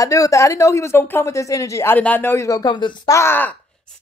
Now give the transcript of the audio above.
I didn't know he was going to come with this energy. I did not know he was going to come with this. Stop.